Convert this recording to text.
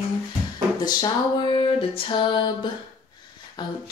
The shower, the tub. I